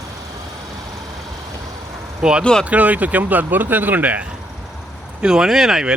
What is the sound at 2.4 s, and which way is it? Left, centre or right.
Speech, centre.